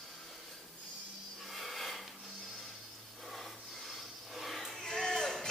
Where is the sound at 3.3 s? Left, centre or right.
Centre.